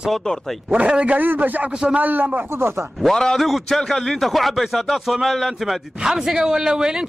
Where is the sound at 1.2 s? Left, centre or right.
Right.